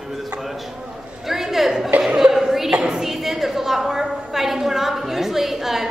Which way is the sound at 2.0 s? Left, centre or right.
Centre.